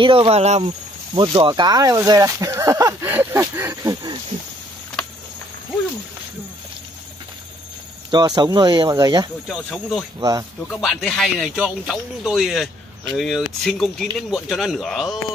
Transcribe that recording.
Đi đâu mà làm một giỏ cá này mọi người này. Cho sống thôi mọi người nhé. Cho sống thôi. Vâng. Rồi các bạn thấy hay này, cho ông cháu chúng tôi sinh công kín đến muộn cho nó nửa.